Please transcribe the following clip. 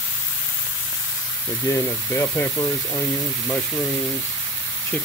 Again, that's bell peppers, onions, mushrooms, chicken.